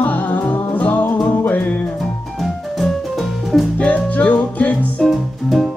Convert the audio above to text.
Miles all the way. Get your kicks.